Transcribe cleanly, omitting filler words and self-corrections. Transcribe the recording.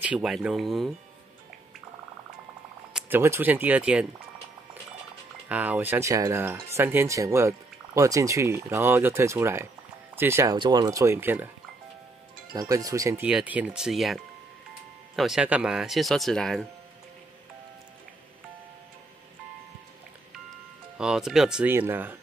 起玩哦。怎么会出现第二天？啊，我想起来了，3天前我有进去，然后又退出来，接下来我就忘了做影片了，难怪就出现第二天的字样。那我现在干嘛？新手指南。哦，这边有指引呐。